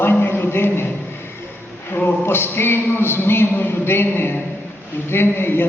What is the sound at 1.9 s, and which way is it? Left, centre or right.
Speech, left.